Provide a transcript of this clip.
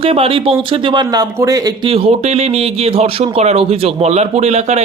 বাড়ি পৌঁছে দেওয়ার নাম করে একটি হোটেলে নিয়ে গিয়ে ধর্ষণ করার অভিযোগ। মল্লারপুর এলাকার।